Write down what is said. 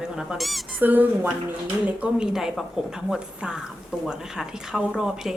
ไปก่อนนะตอนนี้ ซึ่งวันนี้เล็กก็มีไดร์เป่าผมทั้งหมด 3 ตัวนะคะ ที่เข้ารอบที่